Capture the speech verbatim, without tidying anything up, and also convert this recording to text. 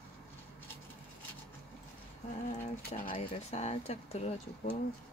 살짝 아이를 살짝 들어주고.